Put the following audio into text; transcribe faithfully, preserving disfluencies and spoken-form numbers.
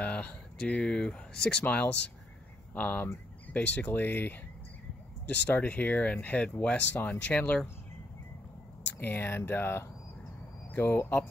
Uh, do six miles. Um, basically, just started here and head west on Chandler and uh, go up.